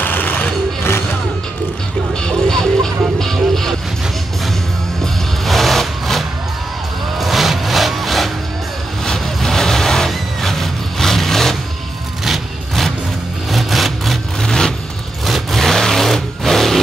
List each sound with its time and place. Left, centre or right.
0.0 s sewing machine: left
2.2 s music: centre
5.0 s music: centre
9.0 s vehicle: centre
13.5 s vehicle: centre
14.4 s vehicle: centre
15.2 s sewing machine: centre